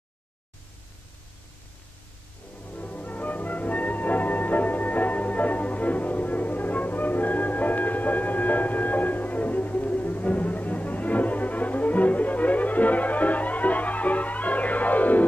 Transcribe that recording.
(no speech)